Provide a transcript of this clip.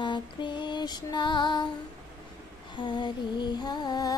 Krishna Hare.